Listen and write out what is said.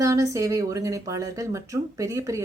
சேவை ஒருங்கிணைப்பாளர்கள் மற்றும் பெரிய பெரிய